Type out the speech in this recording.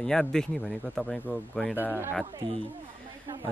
यहाँ देख्ने भनेको तपाईँको गैँडा, हात्ती।